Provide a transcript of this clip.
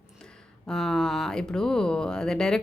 ఇప్పుడు అదే డైరెక్ట్.